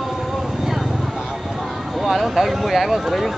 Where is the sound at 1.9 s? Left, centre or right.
Centre.